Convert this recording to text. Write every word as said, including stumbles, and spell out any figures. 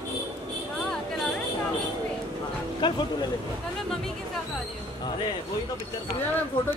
हाँ, कल आ रहे हैं। कल फोटो ले लेते हैं। कल मैं मम्मी के साथ आ रही हूँ। अरे वही तो पिक्चर। फोटो।